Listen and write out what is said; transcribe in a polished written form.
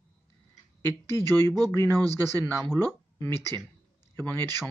একটি জৈব গ্রিনহাউস গ্যাসের নাম হলো মিথেন এবং এর।